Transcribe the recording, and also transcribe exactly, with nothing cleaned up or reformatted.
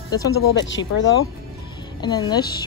This one's a little bit cheaper though. And then this